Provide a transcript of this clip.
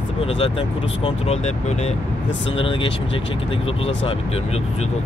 Böyle zaten cruise kontrolde hep böyle hız sınırını geçmeyecek şekilde 130'a sabitliyorum. 130.